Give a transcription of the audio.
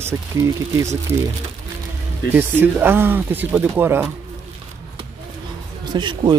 Isso aqui, o que que é isso aqui? Tecido. Ah, tecido pra decorar. Bastante coisa.